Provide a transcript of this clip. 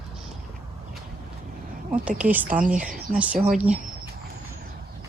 Ось такий стан їх на сьогодні.